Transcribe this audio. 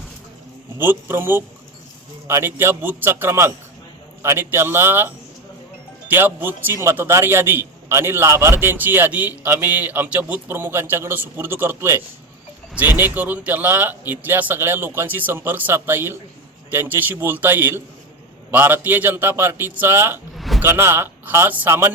Booth प्रमुख आणि त्या बूथचा क्रमांक आणि त्यांना त्या बूथची मतदार यादी आणि लाभार्थ्यांची यादी आम्ही आमच्या बूथ प्रमुखांच्याकडे सुपूर्द करतोय, जेणेकरून त्यांना इथल्या सगळ्या लोकांशी संपर्क साधता येईल, त्यांच्याशी बोलता येईल. भारतीय जनता पार्टीचा कणा हा सामान्य.